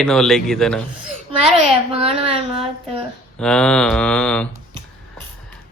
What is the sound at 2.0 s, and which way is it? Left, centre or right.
Speech, centre.